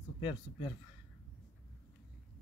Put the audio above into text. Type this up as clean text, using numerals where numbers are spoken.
Superb, superb.